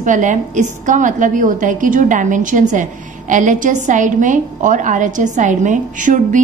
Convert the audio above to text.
है, इसका मतलब ये होता है कि जो डायमेंशंस है LHS side में और RHS side में should be